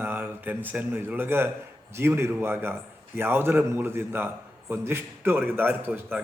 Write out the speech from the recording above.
ಟೆನ್ಷನ್ನು ಇದ್ರೊಳಗೆ ಜೀವನ ಇರುವಾಗ ಯಾವುದರ ಮೂಲದಿಂದ ಒಂದಿಷ್ಟು ಅವರಿಗೆ ದಾರಿ ತೋರಿಸಿದಾಗ.